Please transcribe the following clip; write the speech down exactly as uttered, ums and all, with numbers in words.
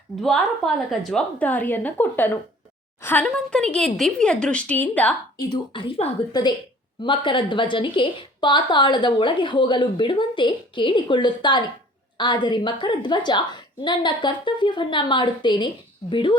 ದ್ವಾರಪಾಲಕ ಜವಾಬ್ದಾರಿಯನ್ನು ಕೊಟ್ಟನು. ಹನುಮಂತನಿಗೆ ದಿವ್ಯ ದೃಷ್ಟಿಯಿಂದ ಇದು ಅರಿವಾಗುತ್ತದೆ. ಮಕರಧ್ವಜನಿಗೆ ಪಾತಾಳದ ಒಳಗೆ ಹೋಗಲು ಬಿಡುವಂತೆ ಕೇಳಿಕೊಳ್ಳುತ್ತಾನೆ. ಆದರೆ ಮಕರಧ್ವಜ ನನ್ನ ಕರ್ತವ್ಯವನ್ನ ಮಾಡುತ್ತೇನೆ, ಬಿಡು.